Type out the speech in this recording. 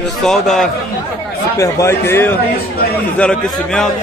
Pessoal da Superbike aí, fizeram aquecimento.